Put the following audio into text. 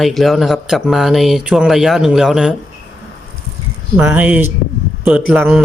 อีกแล้วนะครับ กลับมาในช่วงระยะหนึ่งแล้วนะ มาให้เปิดรัง